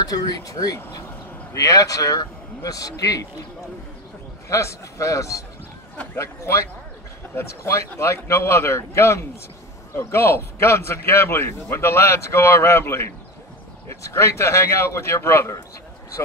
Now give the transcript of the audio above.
To retreat. The answer, mesquite. Pestfest that's quite like no other. Guns, oh, golf, guns and gambling when the lads go a-rambling. It's great to hang out with your brothers. So.